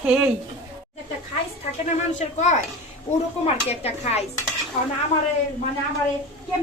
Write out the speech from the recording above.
খেয়েই একটা খাইস থাকে না মানুষের কয়, ওরকম আর কি একটা খাইস। কারণ আমারে মানে আমারে।